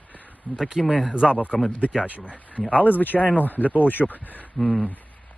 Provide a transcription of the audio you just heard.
Такими забавками дитячими. Але, звичайно, для того, щоб